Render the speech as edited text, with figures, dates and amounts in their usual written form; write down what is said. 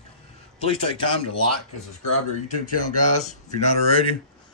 Please take time to like and subscribe to our YouTube channel, guys, if you're not already.